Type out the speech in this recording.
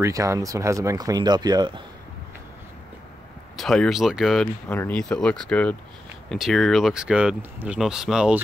Recon, this one hasn't been cleaned up yet. Tires look good. Underneath it looks good. Interior looks good. There's no smells.